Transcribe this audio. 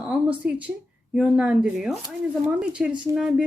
Alması için yönlendiriyor. Aynı zamanda içerisinden bir